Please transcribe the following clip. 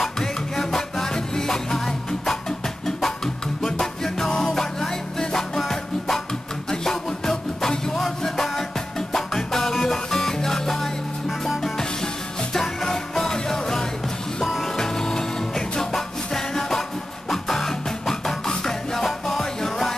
Make everybody feel high. But if you know what life is worth, you would look for yours on earth. And now you see the light. Stand up for your right. Get up, stand up. Stand up for your right.